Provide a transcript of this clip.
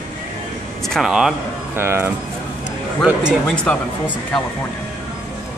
It's kind of odd. We're at the Wingstop in Folsom, California.